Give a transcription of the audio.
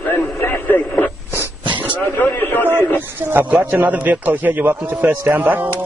Fantastic. I'll join you shortly. I've got another vehicle here. You're welcome to first stand by.